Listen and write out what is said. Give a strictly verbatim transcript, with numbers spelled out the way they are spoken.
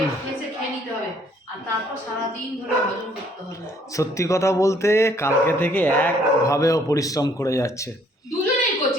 খেয়ে খেয়ে নিতে হবে, আর তারপর সারাদিন ধরে হজম করতে হবে। সত্যি কথা বলতে কালকে থেকে একভাবেও পরিশ্রম করে যাচ্ছে। দুজনেই করছি।